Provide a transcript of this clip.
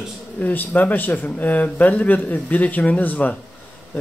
Mehmet Şefim, belli bir birikiminiz var.